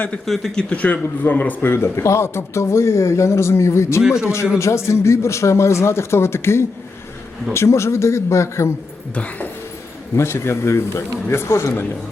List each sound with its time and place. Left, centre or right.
0.5 s speech: centre
1.2 s a man's voice: left
4.0 s a man's voice: centre
4.5 s a man's voice: left
9.1 s speech: left
10.2 s a man's voice: left